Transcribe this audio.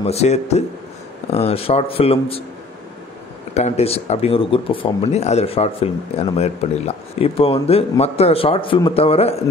நம்ம சேர்த்து short films டான்டிஸ் அப்படிங்கிற ஒரு குரூப்பை ஃபார்ம் பண்ணி அதில் ஷார்ட் ஃபிலிம் நம்ம ஆட் பண்ணிடலாம். இப்போ வந்து மற்ற ஷார்ட் ஃபிலிமை தவிர.